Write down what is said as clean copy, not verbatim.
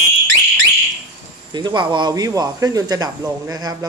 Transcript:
ถึงจังหวะวอวีวอเครื่องยนต์จะดับลงนะครับ